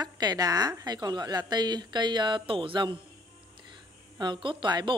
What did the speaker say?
Kè đá hay còn gọi là cây tổ rồng, cốt toái bổ.